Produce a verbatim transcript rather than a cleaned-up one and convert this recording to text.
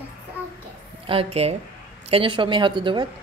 Okay. Okay. Can you show me how to do it?